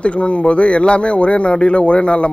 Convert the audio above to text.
மாற்றிக்கணும் போது எல்லாமே ஒரே நொடியில் ஒரே நாளில்.